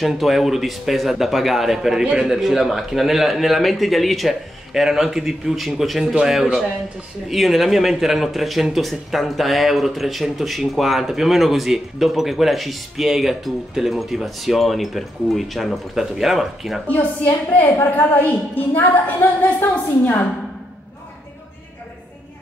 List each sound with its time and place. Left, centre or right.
0.0 s speech: centre
16.8 s a woman's voice: left